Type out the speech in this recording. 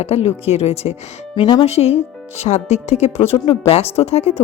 লুকিয়ে রয়েছে। মিনামাসি সাত দিক থেকে প্রচণ্ড ব্যস্ত থাকে তো।